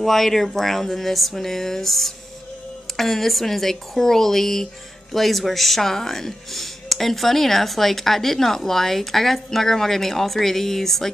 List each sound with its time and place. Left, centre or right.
0.0 s speech: centre